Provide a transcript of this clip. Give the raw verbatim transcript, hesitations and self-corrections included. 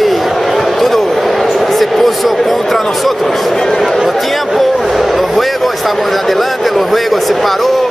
Tudo se puso contra nosotros. O tiempo, o juego, estamos adelante, o juego se parou.